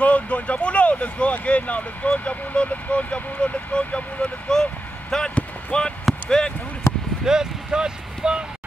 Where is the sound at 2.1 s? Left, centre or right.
Left.